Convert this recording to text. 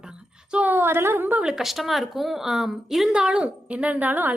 So அதெல்லாம் ரொம்ப அவளுக்கு கஷ்டமாக இருக்கும். இருந்தாலும் என்ன இருந்தாலும்.